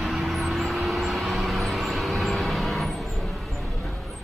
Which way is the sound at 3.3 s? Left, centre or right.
Centre.